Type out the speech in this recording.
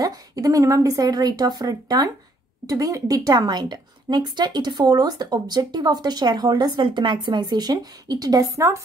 ഇത് minimum desired rate of return to be determined. Next, it follows the objective of the shareholders' wealth maximization. It does not